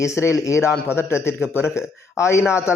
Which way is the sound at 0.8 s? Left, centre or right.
Left.